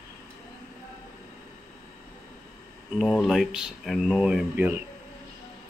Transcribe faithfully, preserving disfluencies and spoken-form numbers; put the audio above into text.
No lights and no ampere.